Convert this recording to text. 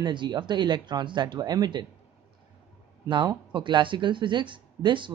Energy of the electrons that were emitted. Now, for classical physics, this